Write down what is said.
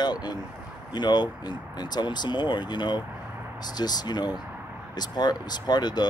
Out and, you know, and tell them some more, you know. It's just, you know, it's part of the